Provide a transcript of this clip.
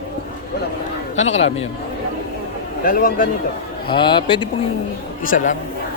Ano karami yun? Dalawang ganito. Ah, pwede pong yung isa lang.